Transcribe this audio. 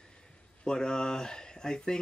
But I think